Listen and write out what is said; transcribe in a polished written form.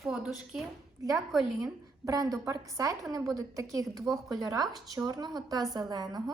Подушки для колін бренду Parkside. Вони будуть в таких двох кольорах: чорного та зеленого.